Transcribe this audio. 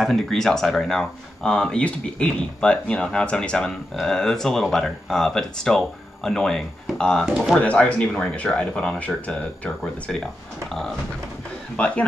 Degrees outside right now. It used to be 80, but now it's 77. It's a little better, but it's still annoying. Before this, I wasn't even wearing a shirt. I had to put on a shirt to record this video. But